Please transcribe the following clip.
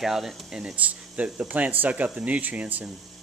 out, and it's the plants suck up the nutrients and